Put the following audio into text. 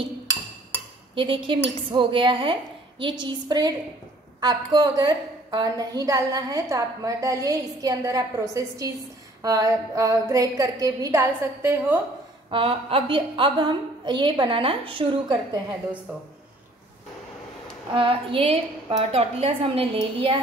ये देखिए मिक्स हो गया है। ये चीज़ स्प्रेड आपको अगर नहीं डालना है तो आप मत डालिए, इसके अंदर आप प्रोसेस चीज़ ग्रेट करके भी डाल सकते हो। अब हम ये बनाना शुरू करते हैं दोस्तों। ये टॉर्टिलास हमने ले लिया।